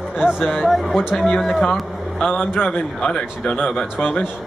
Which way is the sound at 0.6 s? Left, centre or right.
Centre.